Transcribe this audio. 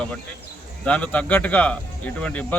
కాబట్టి దానికి తగ్గట్టుగా ఎటువంటి ఇబ్బంది.